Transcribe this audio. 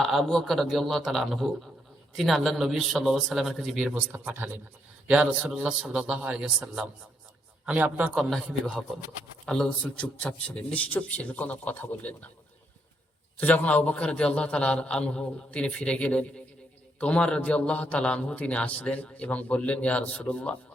আবু বকর রাদিয়াল্লাহু তাআলা আনহু তিনি আল্লাহ নবী সাল্লাল্লাহু আলাইহি সাল্লামের কাছে বিয়ের প্রস্তাব পাঠালেন, ইয়া রাসূলুল্লাহ সাল্লাল্লাহু আলাইহি সাল্লাম, আমি আপনার কন্যাকে বিবাহ করব। আল্লাহ রাসূল চুপচাপ ছিলেন, নিশ্চুপ ছিলেন, কোনো কথা বললেন না। তো যখন আবু বকর রাদিয়াল্লাহু তাআলা আনহু তিনি ফিরে গেলেন, তোমার রাদিয়াল্লাহু তাআলা আনহু তিনি আসলেন এবং বললেন, ইয়া রাসূলুল্লাহ।